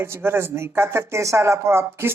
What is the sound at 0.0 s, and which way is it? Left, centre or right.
Speech, right.